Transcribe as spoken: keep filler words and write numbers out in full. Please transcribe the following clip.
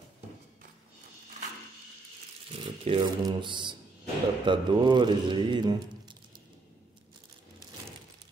Aqui alguns adaptadores aí, né?